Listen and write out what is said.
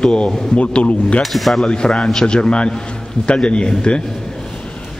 Molto lunga, si parla di Francia, Germania, Italia niente.